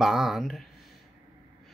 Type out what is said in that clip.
Bond.